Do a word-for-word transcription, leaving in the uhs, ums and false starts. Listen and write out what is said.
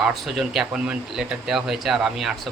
আটশো জনকে appointment letter দেওয়া হয়েছে আর আমি আটশো।